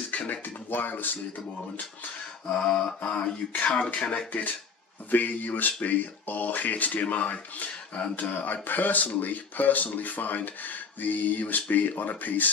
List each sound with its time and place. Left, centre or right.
0.1 s a sound: left
0.7 s speech: left
2.5 s mantra: left
3.5 s speech: left